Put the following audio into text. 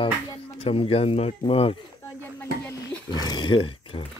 ทำงานมากๆ ตอนเย็นมันเย็นดี ครับ.